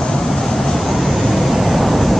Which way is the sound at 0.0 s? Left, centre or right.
Left.